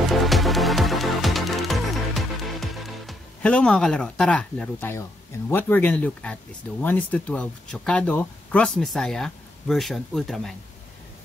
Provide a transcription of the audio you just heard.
Hello mga kalaro, tara, laro tayo. And what we're gonna look at is the 1:12 Chokado Cross Messiah version Ultraman.